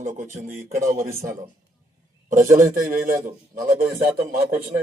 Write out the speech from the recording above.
వచ్చింది. ఇక్కడ ఒరిస్సాలో ప్రజలైతే వేయలేదు, 40% మాకు వచ్చినాయి.